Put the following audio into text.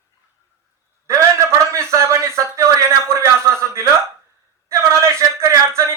देवेंद्र फडणवीस साहेबांनी सत्तेवर येण्यापूर्वी आश्वासन दिलं. ते म्हणाले, शेतकरी अडचणीत.